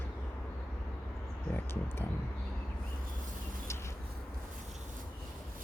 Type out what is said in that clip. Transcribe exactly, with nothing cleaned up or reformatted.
Jakim tam.